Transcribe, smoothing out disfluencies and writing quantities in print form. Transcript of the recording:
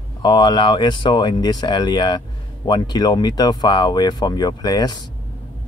All around Esso in this area, 1 kilometer far away from your place.